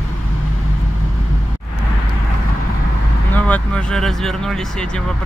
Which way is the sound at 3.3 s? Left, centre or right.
Centre.